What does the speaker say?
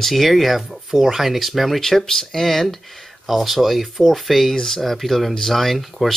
See here you have 4 Hynix memory chips and also a 4-phase PWM design. Of course,